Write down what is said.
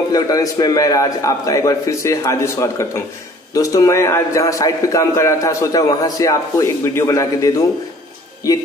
Electronics में मैं राज आपका एक बार फिर से हार्दिक स्वागत करता हूं। दोस्तों, मैं आज जहां साइट पे काम कर रहा था, सोचा वहां से आपको एक वीडियो बना के दे दूं। ये